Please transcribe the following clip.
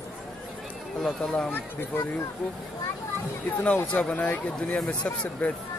अल्लाह ताला हम B4U को इतना ऊंचा बनाए कि दुनिया में सबसे।